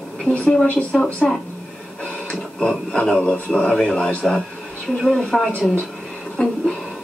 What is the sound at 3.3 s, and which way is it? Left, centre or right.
Speech, left.